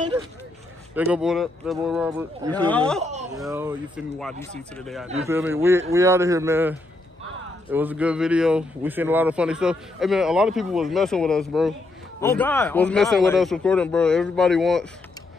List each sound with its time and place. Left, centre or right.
0.1 s speech: centre
0.9 s a man's voice: centre
3.0 s speech: right
3.4 s a man's voice: centre
4.2 s a man's voice: centre